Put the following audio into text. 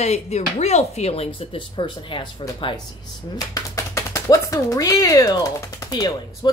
The real feelings that this person has for the Pisces. What's the real feelings?